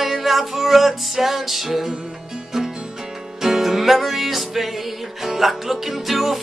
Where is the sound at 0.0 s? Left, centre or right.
Centre.